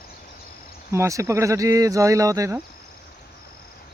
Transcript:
मासे पकडायसाठी जाळी लावत आहेत.